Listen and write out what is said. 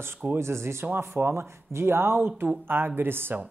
Coisas. Isso é uma forma de autoagressão.